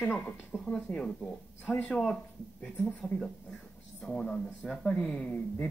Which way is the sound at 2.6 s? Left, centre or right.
Centre.